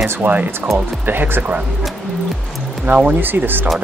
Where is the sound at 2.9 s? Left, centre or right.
Right.